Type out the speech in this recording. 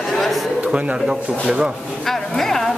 თქვენ არ გაქვთ უფლება? არა, მე არ.